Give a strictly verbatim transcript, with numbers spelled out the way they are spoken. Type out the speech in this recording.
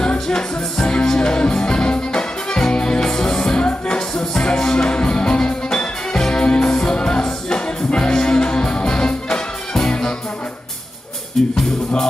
Surgeons and sages. It's a static succession. It's a lasting impression. You feel the power.